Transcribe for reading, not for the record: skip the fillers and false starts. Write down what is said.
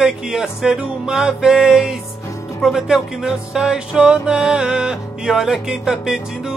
Que ia ser uma vez. Tu prometeu que não se apaixonar, e olha quem tá pedindo.